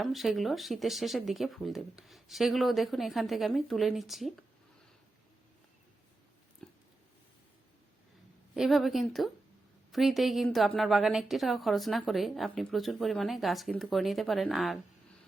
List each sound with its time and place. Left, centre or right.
0.0 s a woman's voice: centre
6.6 s a sound: centre
8.5 s a woman's voice: centre